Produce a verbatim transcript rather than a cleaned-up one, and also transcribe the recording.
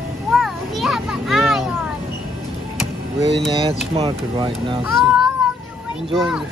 Whoa, we have an eye on. We're in Ads Market right now. Oh, Enjoying the